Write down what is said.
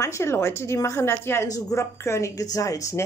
Manche Leute, die machen das ja in so grobkörniges Salz, ne?